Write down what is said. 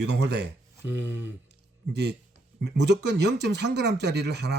유동 홀더에. 이제 무조건 0.3g짜리를 하나.